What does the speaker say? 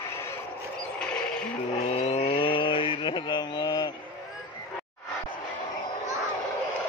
Oi, Rama.